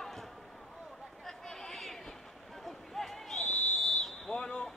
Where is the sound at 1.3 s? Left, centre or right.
Centre.